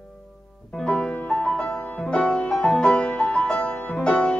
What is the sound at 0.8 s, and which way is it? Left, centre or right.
Music, centre.